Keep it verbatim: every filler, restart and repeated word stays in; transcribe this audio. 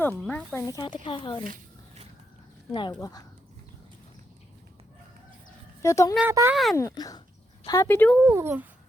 มมากเลยนะคะทุกคน ไหนวะ อยู่ตรงหน้าบ้าน พาไปดู